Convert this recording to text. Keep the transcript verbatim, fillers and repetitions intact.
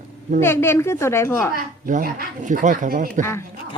มัน เลขเด่นคือตัวใดพ่อ เดี๋ยวสิค่อยถามว่า อ่ะ